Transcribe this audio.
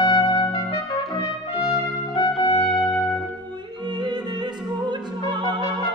Oíd, escuchad.